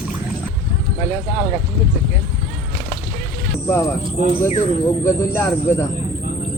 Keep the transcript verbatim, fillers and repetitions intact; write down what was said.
বাইলে মাছ আলগা তুলছে কেন? বাবা, কৌগা ধরুন, ওগা ধরলে আর গদা।